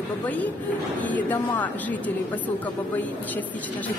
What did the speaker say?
Бабаи, и дома жителей поселка Бабаи и частично жителей.